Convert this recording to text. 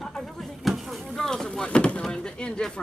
I really think, regardless of what you're doing, the indifferent.